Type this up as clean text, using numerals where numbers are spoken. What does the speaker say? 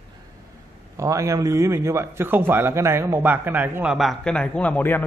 Đó, anh em lưu ý mình như vậy, chứ không phải là cái này có màu bạc, cái này cũng là bạc, cái này cũng là màu đen.